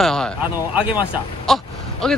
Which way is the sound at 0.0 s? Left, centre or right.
Centre.